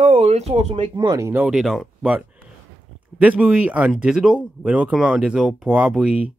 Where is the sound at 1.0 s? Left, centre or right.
Right.